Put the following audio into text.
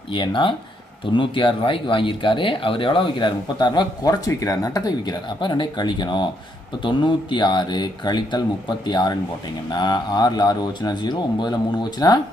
ஏன்னா 96 ரூபாய்க்கு வாங்கியிருக்காரு. அவர் எவ்வளோ விற்கிறார்? 36 ரூபா குறைச்சி விற்கிறார், நட்டத்துக்கு விற்கிறார். அப்போ ரெண்டே கழிக்கணும். இப்போ 96 கழித்தல் 36ன்னு போட்டிங்கன்னா 6ல் 6 போச்சுன்னா 0, 9ல் 3 போச்சுன்னா.